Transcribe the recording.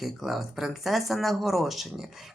Клас, принцеса на горошині.